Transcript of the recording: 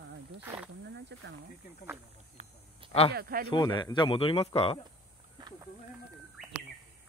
どうしたらこんなになっちゃったの？あ、そうね。じゃあ戻りますか。